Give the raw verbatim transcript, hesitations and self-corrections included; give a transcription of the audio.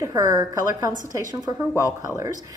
Her color consultation for her wall colors.